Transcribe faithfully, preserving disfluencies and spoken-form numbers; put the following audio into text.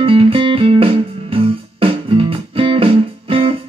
(no speech)